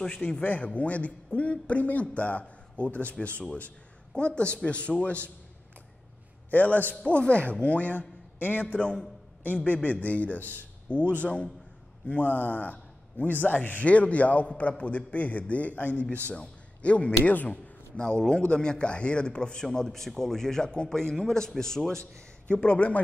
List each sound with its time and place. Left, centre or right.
0.4 s a man's voice: left
6.5 s a man's voice: left
8.4 s a man's voice: left
8.6 s a man's voice: left
9.5 s a man's voice: left
12.1 s a man's voice: left
17.9 s speech: centre
22.5 s a man's voice: left